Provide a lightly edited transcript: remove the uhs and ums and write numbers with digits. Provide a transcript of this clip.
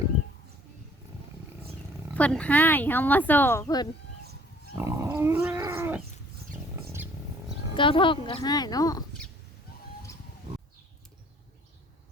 เพิ่นให้เฮามาส่อเพิ่น เจ้าทองก็ให้เนาะ